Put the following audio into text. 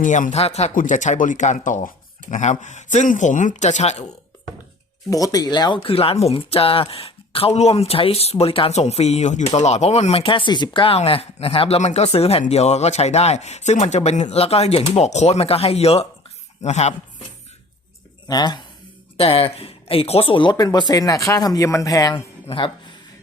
นียมถ้าคุณจะใช้บริการต่อนะครับ ซึ่งผมจะใช้ ปกติแล้วคือร้านผมจะเข้าร่วมใช้บริการส่งฟรีอยู่ตลอด เพราะมันแค่ 49 ไงนะครับ แล้วมันก็ซื้อแผ่นเดียวก็ใช้ได้ ซึ่งมันจะเป็นแล้วก็อย่างที่บอกโค้ดมันก็ให้เยอะ นะครับ นะ แต่ไอ้โค้ดส่วนลดเป็นเปอร์เซ็นต์นะค่าธรรมเนียมมันแพงนะครับ